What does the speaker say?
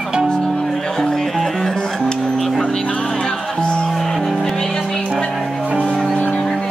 Los padrinos.